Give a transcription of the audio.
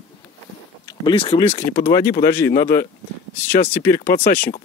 Близко-близко не подводи, подожди, надо сейчас теперь к подсачнику.